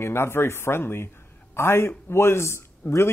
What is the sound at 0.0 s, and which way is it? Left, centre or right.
A man's voice, left.